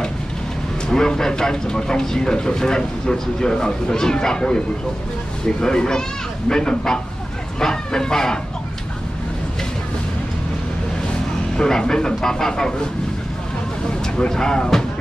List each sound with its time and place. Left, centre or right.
0.8 s a man's voice: centre
5.6 s a man's voice: centre
7.6 s vehicle: centre
11.5 s a man's voice: centre
14.1 s a man's voice: centre